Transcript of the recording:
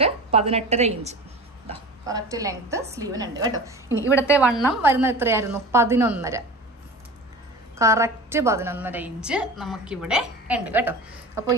18.5 inch correct length സ്ലീവിനുണ്ട് കേട്ടോ. ഇനി ഇവിടുത്തെ വണ്ണം വരുന്നത് എത്രയായിരുന്നു? 11.5. കറക്റ്റ് 11.5 ഇഞ്ച് നമുക്കിവിടെ ഉണ്ട് കേട്ടോ. അപ്പോൾ